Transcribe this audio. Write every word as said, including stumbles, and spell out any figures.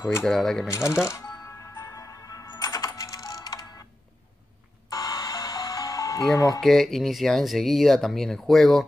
Jueguito la verdad que me encanta. Y vemos que inicia enseguida también el juego.